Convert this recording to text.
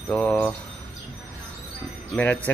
तो मेरा।